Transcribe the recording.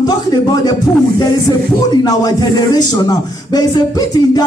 Talking about the pool. There is a pool in our generation now. There is a pit in that.